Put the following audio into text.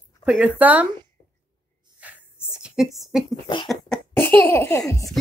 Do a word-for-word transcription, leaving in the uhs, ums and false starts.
Put your thumb. Excuse me. Excuse